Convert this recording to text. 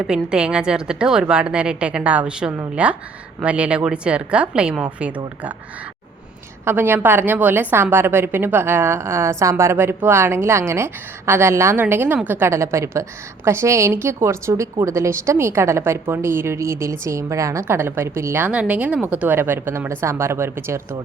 പിന്നെ തേങ്ങ ചേർത്തിട്ട് ഒരുപാട് നേരം ഇട്ടേക്കേണ്ട ആവശ്യമൊന്നുമില്ല. മല്ലിയില കൂടി ചേർക്കുക, ഫ്ലെയിം ഓഫ് ചെയ്ത് കൊടുക്കുക. അപ്പോൾ ഞാൻ പറഞ്ഞ പോലെ സാമ്പാർ പരിപ്പ് ആണെങ്കിൽ അങ്ങനെ, അതല്ലാന്നുണ്ടെങ്കിൽ നമുക്ക് കടലപ്പരിപ്പ്. പക്ഷേ എനിക്ക് കുറച്ചുകൂടി കൂടുതൽ ഇഷ്ടം ഈ കടലപ്പരിപ്പ് കൊണ്ട് ഈ ഒരു രീതിയിൽ ചെയ്യുമ്പോഴാണ്. കടലപ്പരിപ്പ് ഇല്ലാന്നുണ്ടെങ്കിൽ നമുക്ക് തുവരപ്പരിപ്പ്, നമ്മുടെ സാമ്പാർ പരിപ്പ് ചേർത്ത് കൊടുക്കാം.